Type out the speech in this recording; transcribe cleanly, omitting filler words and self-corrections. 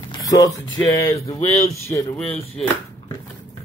Saucy Jazz, the real shit, the real shit.